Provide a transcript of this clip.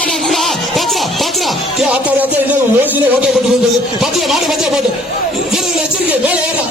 பாத்துரா பாத்துரா. ஏ ஆத்தாடி ஆத்தா, என்ன ஓசியில ஓட்டை போட்டு போகுது. பாத்தியா மாடு, பாத்தியா போட்டு வீரர்களை எச்சரிக்கை, மேல ஏறா.